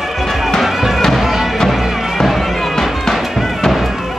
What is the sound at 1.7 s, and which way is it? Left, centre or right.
Music, centre.